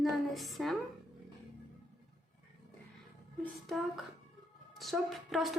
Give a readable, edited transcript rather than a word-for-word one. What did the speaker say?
Нанесемо ось так, щоб просто.